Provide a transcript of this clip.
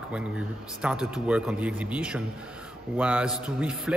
When we started to work on the exhibition was to reflect.